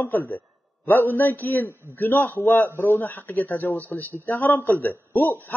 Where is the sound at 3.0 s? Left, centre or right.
Left.